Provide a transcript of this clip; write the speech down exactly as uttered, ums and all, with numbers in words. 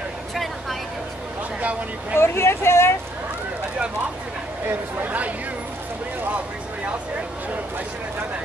I'm trying to hide it. She got one of your Over here, Taylor. I do. I'm off tonight. Hey, this way. Not you. Somebody else. Oh, bring somebody else here? I shouldn't have done that.